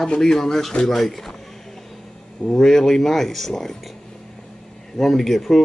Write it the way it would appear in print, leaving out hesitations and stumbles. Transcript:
I believe I'm actually like really nice. Like, you want me to get